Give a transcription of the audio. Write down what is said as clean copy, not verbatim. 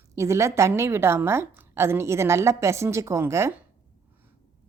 இதில் தண்ணி விடாமல் இதை நல்லா பிசைஞ்சிக்கோங்க.